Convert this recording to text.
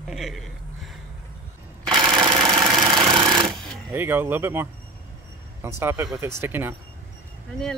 There you go, a little bit more. Don't stop it with it sticking out. I need a